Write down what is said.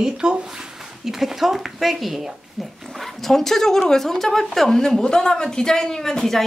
에이토 이펙터 백이에요. 네. 전체적으로 그래서 흠잡을 데 없는 모던하면 디자인이면 디자인.